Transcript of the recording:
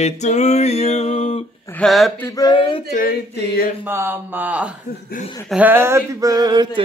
To you. Happy birthday, dear Mama. Happy birthday.